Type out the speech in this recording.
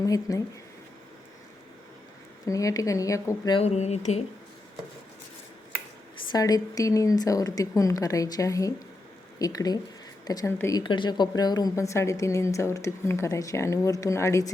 माहीत नाही. पण या ठिकाणी या कोपऱ्यावरून इथे 3.5 इंचावरती खूण करायची आहे इकडे. त्याच्यानंतर इकडच्या कोपऱ्यावरून पण 3.5 इंचावरती खूण करायची आणि वरतून 2.5.